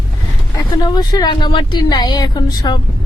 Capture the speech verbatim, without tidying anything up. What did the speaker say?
এখন অবশ্য রাঙামাটি নাই, এখন সব।